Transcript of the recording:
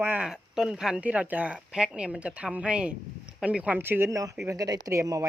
ว่าต้นพันธุ์ที่เราจะแพ็คเนี่ยมันจะทำให้มันมีความชื้นเนาะพี่เพ็ญก็ได้เตรียมมาไว้